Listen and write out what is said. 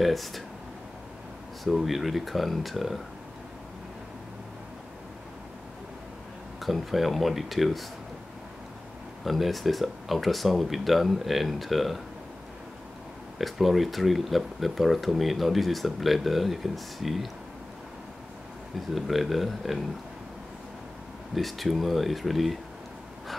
Chest, so we really can't find out more details unless there's an ultrasound will be done and exploratory laparotomy. Now this is the bladder, you can see this is the bladder, and this tumor is really